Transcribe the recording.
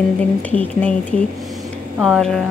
दिन ठीक नहीं थी और।